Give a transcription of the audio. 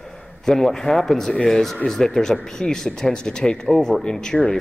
Then what happens is that there's a piece that tends to take over interiorly.